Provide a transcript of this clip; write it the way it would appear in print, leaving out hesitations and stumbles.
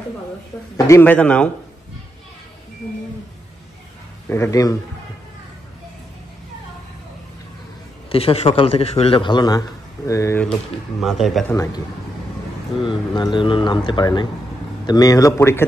ডিম ভাজা নাও, এটা ডিম। তিশার সকাল থেকে শরীরটা ভালো না, হলো মাথায় ব্যথা নাকি, নাহলে নামতে পারে নাই। তো মেয়ে হলো পরীক্ষা।